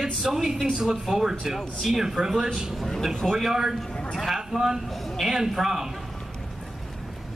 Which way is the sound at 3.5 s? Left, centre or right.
Centre.